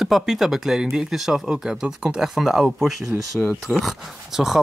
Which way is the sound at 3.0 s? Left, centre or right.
Right.